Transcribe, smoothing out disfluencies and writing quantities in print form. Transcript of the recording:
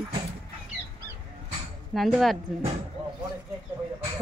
Nandivardhan.